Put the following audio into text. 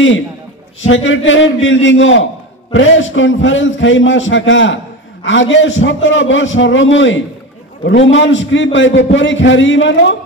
Secretariat building o press conference khaima saka, age 17 bosor romwi Roman script bai bo porikha ri mano,